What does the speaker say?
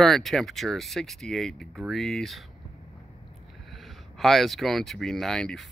Current temperature is 68 degrees. High is going to be 94.